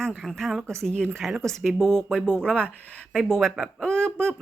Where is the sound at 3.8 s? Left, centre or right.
Centre.